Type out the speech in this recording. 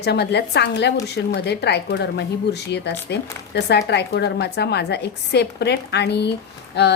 त्याच्यामधल्या चांगल्या बुरशींमध्ये ट्रायकोडर्मा ही बुरशी येत असते. तसा ट्रायकोडर्माचा माझा एक सेपरेट आणि